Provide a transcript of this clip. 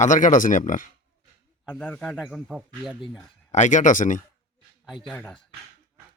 আধার card আসেনি আপনার? আধার card এখন প্রক্রিয়াধীন আছে। I card আসেনি? I card আছে।